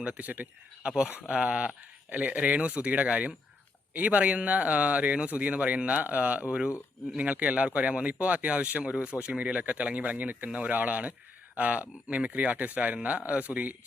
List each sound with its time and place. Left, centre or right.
0.0 s a man's voice: right
0.8 s a man's voice: centre